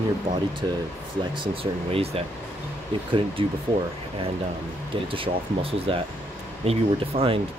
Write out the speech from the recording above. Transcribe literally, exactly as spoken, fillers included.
Your body to flex in certain ways that it couldn't do before, and um, get it to show off muscles that maybe were defined.